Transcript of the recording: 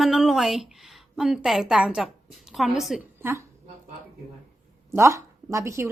มันอร่อย มันแตกต่างจากความรู้สึกฮะ Barbecue. เหรอบาร์บีคิว.